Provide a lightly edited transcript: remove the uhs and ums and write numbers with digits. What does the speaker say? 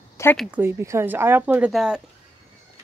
Technically, because I uploaded that.